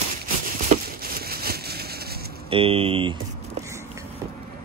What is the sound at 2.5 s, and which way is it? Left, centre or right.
Speech, right.